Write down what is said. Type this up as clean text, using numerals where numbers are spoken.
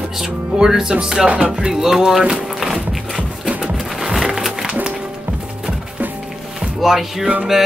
Just ordered some stuff that I'm pretty low on. A lot of HeroMed.